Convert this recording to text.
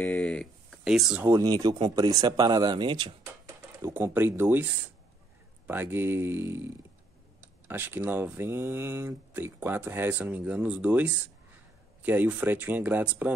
Esses rolinhos que eu comprei separadamente, eu comprei dois, paguei acho que R$ 94, se eu não me engano, os dois, que aí o frete vinha grátis pra